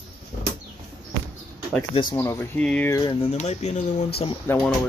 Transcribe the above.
Like this one over here, and then there might be another one, that one over